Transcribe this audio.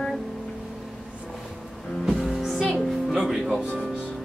Safe. Nobody helps us.